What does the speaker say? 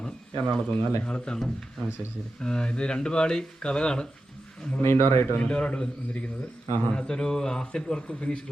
എറണാകുളത്ത് നിന്ന് അല്ലേ? എറണാകുളത്താണ്. ആ, ശരി ശരി. ഇത് രണ്ട് പാളി കതകാണ്. മെയിൻ ഡോറായിട്ട്. മെയിൻ ഡോറായിട്ട് വന്നിരിക്കുന്നത്. അതിനകത്തൊരു acid work finish.